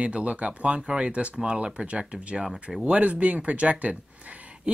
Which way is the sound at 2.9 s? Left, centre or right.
Right.